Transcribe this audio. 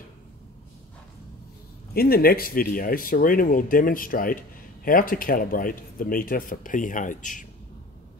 In the next video, Serena will demonstrate how to calibrate the meter for pH.